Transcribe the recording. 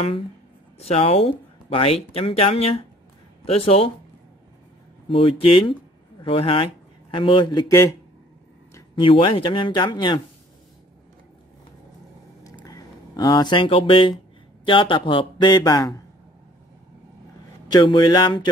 5, 6, 7 chấm chấm nhé. Tới số 19 rồi 2, 20 liệt kê. Nhiều quá thì chấm chấm chấm nha. Sang câu B, cho tập hợp B bằng trừ 15 trừ.